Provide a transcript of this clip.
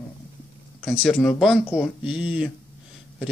консервную банку и